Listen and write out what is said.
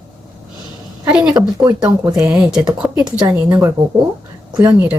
하린이가 묵고 있던 곳에 이제 또 커피 두 잔이 있는 걸 보고 구영이를